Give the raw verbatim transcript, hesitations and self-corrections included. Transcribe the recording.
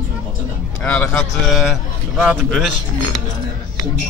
Ja, daar gaat uh, de waterbus.